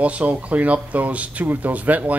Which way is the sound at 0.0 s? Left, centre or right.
Right.